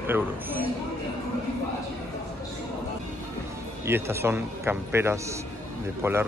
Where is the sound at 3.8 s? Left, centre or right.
Centre.